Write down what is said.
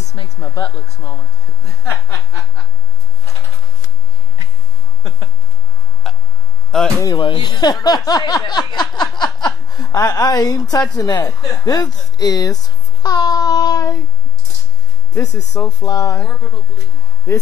This makes my butt look smaller. Anyway. You just don't know what to say to that, do you? I ain't touching that. This is fly. This is so fly. Orbital blue.